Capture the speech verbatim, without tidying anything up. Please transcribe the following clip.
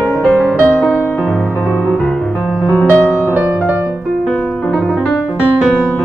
(no speech)